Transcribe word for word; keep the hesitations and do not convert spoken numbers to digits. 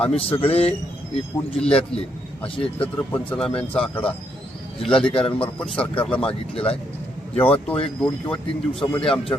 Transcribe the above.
आम्ही सगळे एकूण जिल्ह्यातले असे एकत्र पंचनाम्यांचा आकडा जिल्हाधिकाऱ्यांमार्फत सरकारला मागितलेला आहे. जेव्हा तो एक दोन किंवा तीन दिवसामध्ये आमच्या.